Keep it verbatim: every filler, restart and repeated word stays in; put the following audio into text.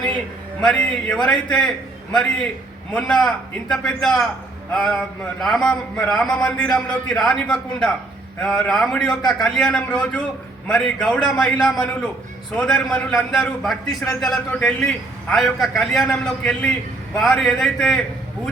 మరి ఎవరైతే మరి మొన్న ఇంత పెద్ద ఆ, రామ రామ మందిరంలోకి రానివ్వకుండా ఆ, రాముడి యొక్క కళ్యాణం రోజు మరి గౌడ మహిళా మనులు, సోదరు మనులందరూ భక్తి శ్రద్ధలతో వెళ్ళి ఆ యొక్క కళ్యాణంలోకి వెళ్ళి వారు ఏదైతే పూజ.